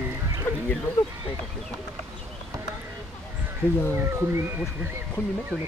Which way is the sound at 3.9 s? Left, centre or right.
Right.